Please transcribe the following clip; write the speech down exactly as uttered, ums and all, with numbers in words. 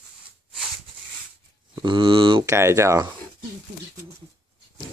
Ừ, cay cho.